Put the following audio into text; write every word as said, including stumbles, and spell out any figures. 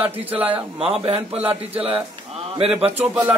लाठी चलाया, माँ बहन पर लाठी चलाया, मेरे बच्चों पर।